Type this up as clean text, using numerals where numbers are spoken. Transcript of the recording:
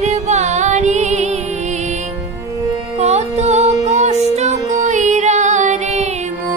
বাড়ি, কত কষ্ট কইরা রে।